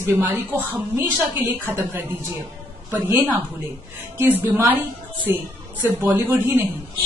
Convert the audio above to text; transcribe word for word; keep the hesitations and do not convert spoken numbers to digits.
बीमारी को हमेशा के लिए खत्म कर दीजिए। पर ये ना भूले कि इस बीमारी से सिर्फ बॉलीवुड ही नहीं।